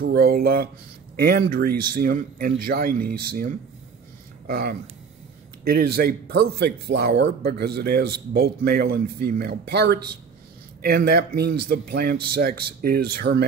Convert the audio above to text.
Corolla, androecium, and gynoecium. It is a perfect flower because it has both male and female parts, and that means the plant sex is